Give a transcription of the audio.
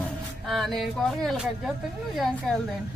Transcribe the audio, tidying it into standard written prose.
నేను కూరగాయలు కట్ చేస్తాను, నువ్వు జాంకాయలు తింటు.